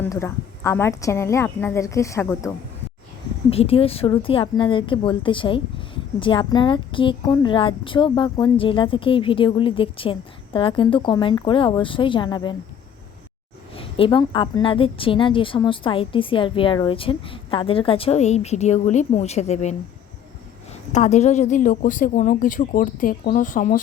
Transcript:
বন্ধুরা, আমার চ্যানেলে আপনাদেরকে স্বাগত। ভিডিওর শুরুতেই আপনাদেরকে বলতে চাই যে আপনারা কে কোন রাজ্য বা কোন জেলা থেকে এই ভিডিওগুলি দেখছেন, তারা কিন্তু কমেন্ট করে অবশ্যই জানাবেন এবং আপনাদের চেনা যে সমস্ত আইটিসিআরপিরা রয়েছেন তাদের কাছেও এই ভিডিওগুলি পৌঁছে দেবেন। তাদেরও যদি লোকসে কোনো কিছু করতে কোনো সমস্যা।